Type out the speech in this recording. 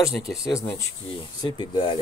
Все значки, все педали.